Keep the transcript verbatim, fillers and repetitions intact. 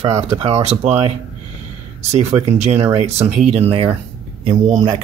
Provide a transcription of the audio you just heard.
Fire up the power supply, see if we can generate some heat in there and warm that.